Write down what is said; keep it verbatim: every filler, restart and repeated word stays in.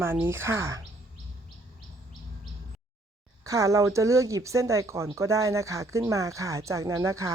มาณนี้ค่ะ ค่ะเราจะเลือกหยิบเส้นใดก่อนก็ได้นะคะ ขึ้นมาค่ะ จากนั้นนะคะ